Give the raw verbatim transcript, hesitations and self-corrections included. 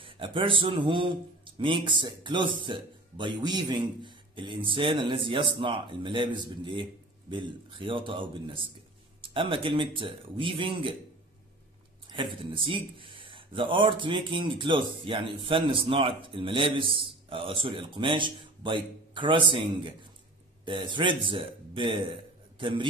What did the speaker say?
A person who makes cloth by weaving، الإنسان الذي يصنع الملابس بالإيه؟ بالخياطة أو بالنسج. أما كلمة weaving حرفة النسيج. The art making cloth يعني فن صناعة الملابس، آه sorry، القماش، by crossing threads بتمرير.